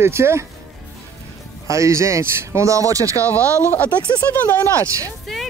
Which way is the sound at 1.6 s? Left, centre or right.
Right.